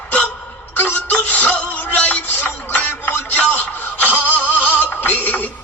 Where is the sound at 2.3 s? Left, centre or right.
Left.